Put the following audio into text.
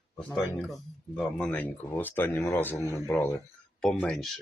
Останнім, Маленького. Да, маленького. Останнім разом ми брали поменше.